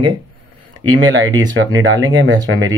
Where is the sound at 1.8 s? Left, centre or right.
Right.